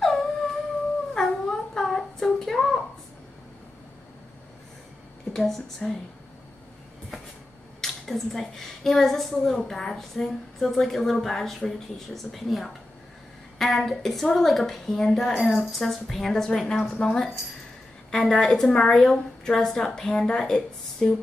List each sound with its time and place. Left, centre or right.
0.0 s music: centre
1.1 s a sound: centre
5.3 s a woman's voice: centre
7.8 s a woman's voice: centre
18.7 s a woman's voice: left